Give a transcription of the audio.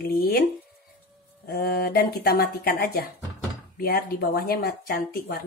Lilin dan kita matikan aja biar di bawahnya cantik warna.